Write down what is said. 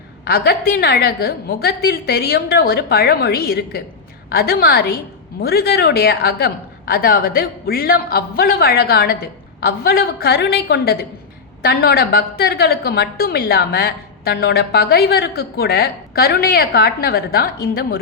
அகத்தின் அழகு முகத்தில் தெரியும்ன்ற ஒரு பழமொழி இருக்கு. அது மாதிரி முருகருடைய அகம், அதாவது உள்ளம் அவ்வளவு அழகானது, அவ்வளவு கருணை கொண்டது. தன்னோட பக்தர்களுக்கு மட்டும் இல்லாம தன்னோட பகைவருக்கு கூட கருணையை காட்டினவர் தான் இந்த.